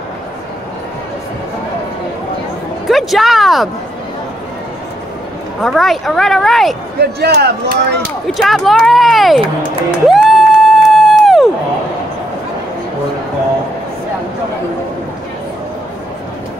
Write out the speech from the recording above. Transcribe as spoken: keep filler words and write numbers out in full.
Good job. All right, all right, all right. Good job, Lori. Good job, Lori. Woo!